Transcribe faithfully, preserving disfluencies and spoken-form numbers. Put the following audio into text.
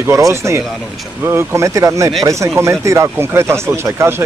Rigorozniji. Komentira, ne, predsjednik komentira konkretan slučaj. Kaže